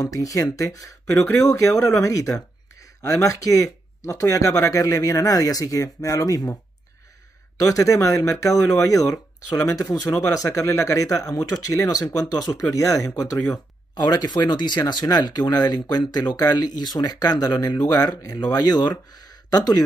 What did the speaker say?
Contingente, pero creo que ahora lo amerita. Además que no estoy acá para caerle bien a nadie, así que me da lo mismo. Todo este tema del mercado de Lo Valledor solamente funcionó para sacarle la careta a muchos chilenos en cuanto a sus prioridades, encuentro yo. Ahora que fue noticia nacional que una delincuente local hizo un escándalo en el lugar, en Lo Valledor, tanto